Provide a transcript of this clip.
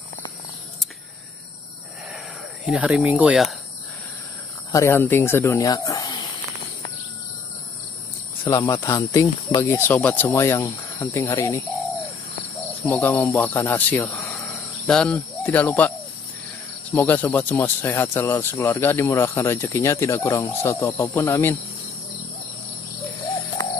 Ini hari Minggu ya, hari hunting sedunia. Selamat hunting bagi sobat semua yang hunting hari ini. Semoga membuahkan hasil. Dan tidak lupa, semoga sobat semua sehat selalu sekeluarga, dimurahkan rezekinya, tidak kurang suatu apapun, amin.